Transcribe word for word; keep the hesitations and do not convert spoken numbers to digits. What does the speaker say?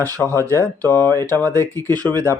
সহজে। তো এটা আমাদের কি কি সুবিধা?